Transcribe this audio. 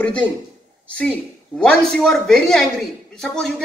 Breathing. See, once you are very angry, suppose you get